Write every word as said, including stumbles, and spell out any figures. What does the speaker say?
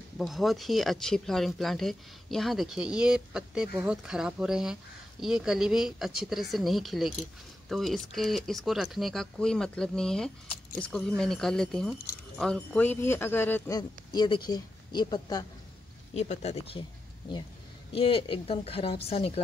बहुत ही अच्छी flowering plant है। यहाँ देखिए ये पत्ते बहुत ख़राब हो रहे हैं, ये कली भी अच्छी तरह से नहीं खिलेगी, तो इसके इसको रखने का कोई मतलब नहीं है, इसको भी मैं निकाल लेती हूँ। और कोई भी अगर ये देखिए ये पत्ता ये पत्ता देखिए, ये ये एकदम ख़राब सा निकला।